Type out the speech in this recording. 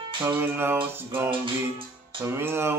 Tell me now what you gonna be. Tell me now.